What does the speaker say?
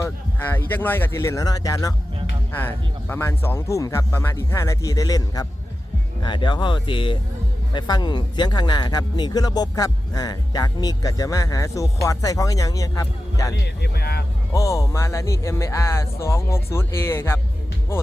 อีกจักหน้อยก็สิเล่นแล้วเนาะอาจารย์เนาะ ประมาณ2 ทุ่มครับ ประมาณอีก 5 นาทีได้เล่นครับ เดี๋ยวเฮาสิไปฟังเสียงข้างหน้าครับ นี่คือระบบครับจาก mix ก็จะมาหาสู่คอร์ดใส่ของอีหยังเนี่ยครับอาจารย์ นี่ MIR โอ้ มาลานี่ MIR 260A ครับ